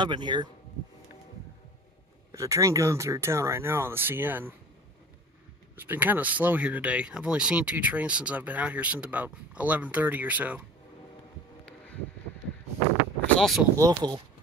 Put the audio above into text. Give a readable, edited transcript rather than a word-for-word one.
I've been here. There's a train going through town right now on the CN. It's been kind of slow here today. I've only seen two trains since I've been out here since about 11:30 or so. There's also a local.